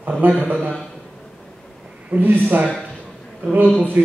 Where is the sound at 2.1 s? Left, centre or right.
Right.